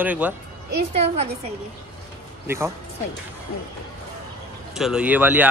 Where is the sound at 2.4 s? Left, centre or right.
Centre.